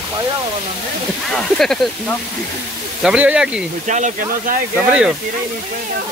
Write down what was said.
¿Está frío, Jackie? Muchachos, que no saben que ¿Está frío?